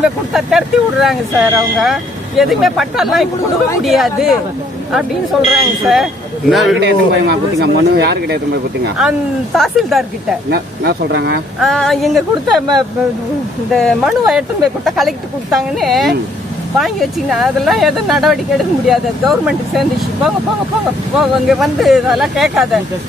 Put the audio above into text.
கொடுத்தா திரட்டி விடுறாங்க சார். அவங்க எதுவுமே பட்டாலாம் இப்ப கொடுக்க முடியாது அப்படின்னு சொல்றாங்க சார். யாருக்கிட்ட எடுத்துன்னு போய் குத்துங்க மனு? யாருக்கிட்ட எடுத்துன்னு போய் குத்துங்க? அந்த தாசில்தார் கிட்ட. என்ன சொல்றாங்க? எங்க கொடுத்த இந்த மனுவை எடுத்துன்னு போய் கொடுத்தா கலெக்டர் கொடுத்தாங்கன்னு வாங்கி வச்சுங்க. அதெல்லாம் எதுவும் நடவடிக்கை எடுக்க முடியாது, கவர்மெண்ட்டுக்கு சேர்ந்துச்சு. போங்க போங்க போங்க போங்க, இங்க வந்து இதெல்லாம் கேட்காத.